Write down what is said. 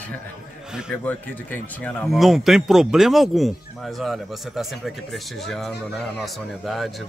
Me pegou aqui de quentinha na mão. Não tem problema algum. Mas olha, você está sempre aqui prestigiando, né, a nossa unidade.